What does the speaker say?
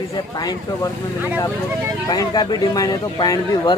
Pant पे work में मिलेंगे आपको। पैंट का भी डिमांड है तो पैंट भी वर्क।